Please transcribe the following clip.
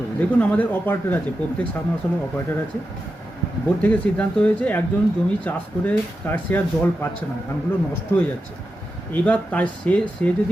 দেখুন, আমাদের অপারেটর আছে, প্রত্যেক সাবমার্সালের অপারেটর আছে। বোর্ড থেকে সিদ্ধান্ত হয়েছে, একজন জমি চাষ করে তার সে আর জল পাচ্ছে না, ধানগুলো নষ্ট হয়ে যাচ্ছে। এইবার তাই সে যদি